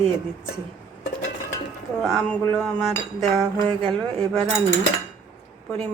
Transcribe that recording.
দিয়ে দিচ্ছি। তো আমগুলো আমার দেওয়া হয়ে গেল। এবার আমি পরিমাণ।